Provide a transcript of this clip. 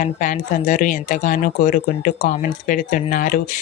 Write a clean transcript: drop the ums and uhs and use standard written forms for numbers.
Fans అందరూ ఎంతగానో కోరుకుంటూ కామెంట్స్ పెడుతున్నారు.